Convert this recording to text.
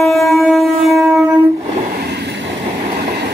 (no speech)